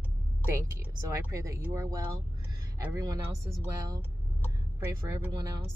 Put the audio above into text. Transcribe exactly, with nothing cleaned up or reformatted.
Thank you. So I pray that you are well. Everyone else is well. Pray for everyone else.